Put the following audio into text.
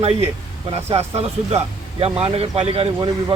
नाही आहे. पण असं असताना सुद्धा या महानगरपालिका आणि वन विभाग.